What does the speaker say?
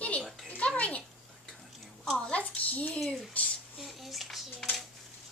Kitty, you're covering it. Oh, that's cute. It is cute.